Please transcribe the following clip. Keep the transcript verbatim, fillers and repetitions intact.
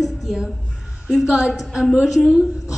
Year. We've got a module.